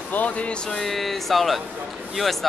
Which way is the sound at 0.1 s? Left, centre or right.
Left.